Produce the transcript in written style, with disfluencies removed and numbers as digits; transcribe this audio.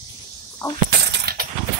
Oh.